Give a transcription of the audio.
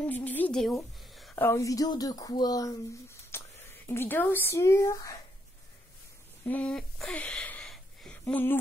D'une vidéo. Alors une vidéo de quoi? Une vidéo sur mon